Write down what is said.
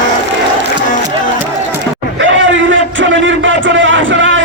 এবার ইলেকশনে নির্বাচনে আসে নাই।